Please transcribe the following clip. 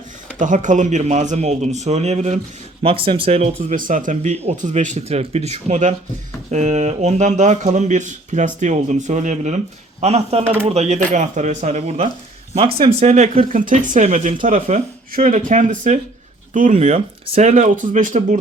Daha kalın bir malzeme olduğunu söyleyebilirim. Maxem SL35 zaten bir 35 litrelik bir düşük model. Ondan daha kalın bir plastiği olduğunu söyleyebilirim. Anahtarları burada, yedek anahtarı vesaire burada. Maxem SL40'ın tek sevmediğim tarafı şöyle kendisi durmuyor. SL35'te burada.